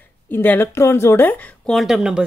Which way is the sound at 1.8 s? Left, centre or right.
Centre.